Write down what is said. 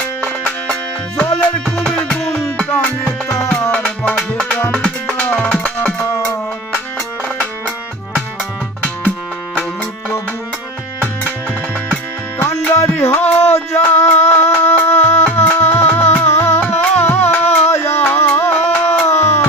জলের কুমির গুণ টানে তার, বাঘে টানে দাঁত। তুমি প্রভু কান্ডারি হো।